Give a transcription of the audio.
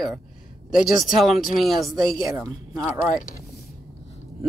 They just tell them to me as they get them. All right.